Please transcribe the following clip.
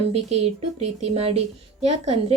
ನಂಬಿಕೆ ಇಟ್ಟು ಪ್ರೀತಿ ಮಾಡಿ. ಯಾಕಂದರೆ.